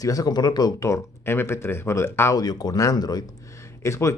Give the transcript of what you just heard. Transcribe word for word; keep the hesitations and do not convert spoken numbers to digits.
Si vas a comprar un reproductor M P tres, bueno, de audio con Android, es porque